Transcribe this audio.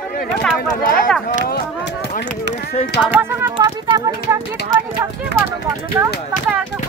काम गर्दै है त। मसँग कविता पनि छ, गीत पनि छ, के गर्नु भन्नु त तपाईँहरूको।